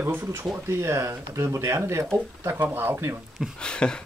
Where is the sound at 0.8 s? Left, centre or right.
Right.